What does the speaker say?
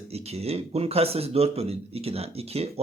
2. Bunun katsayısı 4 bölü 2'den 2.